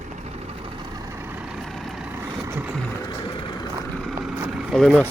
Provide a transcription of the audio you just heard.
Таке от. Але нас.